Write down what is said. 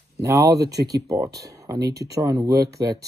Now the tricky part. I need to try and work that